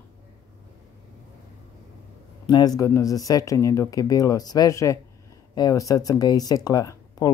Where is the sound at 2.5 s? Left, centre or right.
Centre.